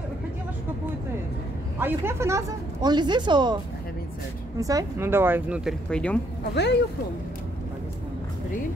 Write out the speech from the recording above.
Хотела ж какую-то эту. Are you have another? Only this or I have inside. Inside? Ну давай внутрь пойдем. Where are you from? Pakistan. Really?